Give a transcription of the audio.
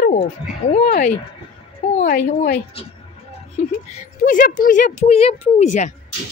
Ой, ой, ой. Пузя, пузя, пузя, пузя.